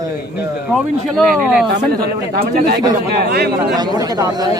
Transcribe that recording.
ப்ராவின்ஷியலோ?